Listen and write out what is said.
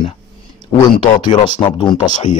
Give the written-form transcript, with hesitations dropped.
ونطاطي راسنا بدون تصحيح.